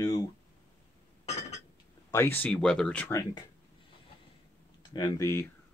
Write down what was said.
New icy weather drink. And the